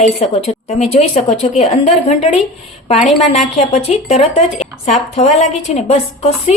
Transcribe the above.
શકો છો. તમે જોઈ શકો છો કે અંદર ઘંટડી પાણીમાં નાખ્યા પછી તરત જ સાફ થવા લાગી છે ને. બસ કશી.